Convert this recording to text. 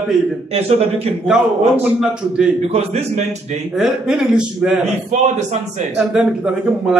Pele. So that you can go Ka o forward. Monna today. Because this man today, Pele le subela. Before the sunset, And then ke tlabe ke.